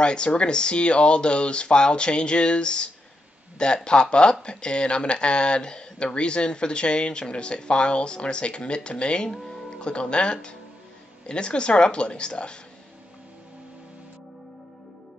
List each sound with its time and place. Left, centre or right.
0.0 s speech: centre